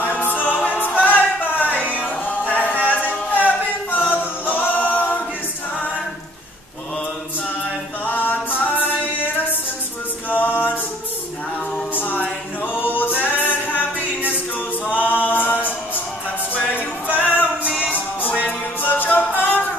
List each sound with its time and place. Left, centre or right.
0.0 s music: left
2.8 s a capella: left
8.0 s a capella: left
11.9 s a capella: left
12.7 s singing: left
13.2 s music: left
14.9 s a capella: left
16.6 s music: left